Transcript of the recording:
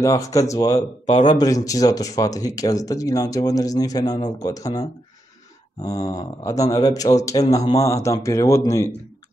Хкажзава, парабурузни чизвай туш Фатигь гьикӀ кӀелзаватӀа, гила жаванризни фена анал кӀватӀ хьана. Адан араб чӀал кӀелна гьама, адан переводни.